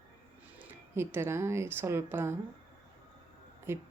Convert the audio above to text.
ಈ ಥರ ಸ್ವಲ್ಪ.